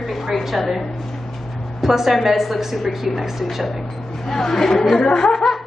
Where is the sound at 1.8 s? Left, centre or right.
Centre.